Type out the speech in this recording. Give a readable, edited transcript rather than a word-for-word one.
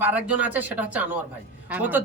আরেকজন আছে, সেটা হচ্ছে আনোয়ার ভাই। ও তো।